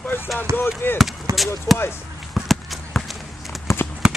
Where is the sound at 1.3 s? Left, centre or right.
Right.